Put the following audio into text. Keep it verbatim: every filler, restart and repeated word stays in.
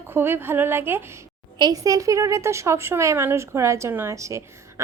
খুবই ভালো লাগে। এই সেলফি রোডে তো সব সময় মানুষ ঘোরার জন্য আসে।